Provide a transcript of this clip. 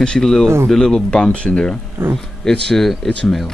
You can see the little bumps in there. Oh. It's a male.